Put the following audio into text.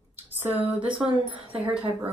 So this one, the hair tie broke.